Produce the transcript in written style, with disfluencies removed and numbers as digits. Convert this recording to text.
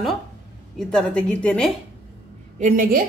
ನಾನು ಈ ಥರ ತೆಗಿತೇನೆ ಎಣ್ಣೆಗೆ.